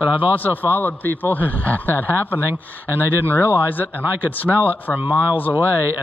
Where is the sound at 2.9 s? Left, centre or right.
Right.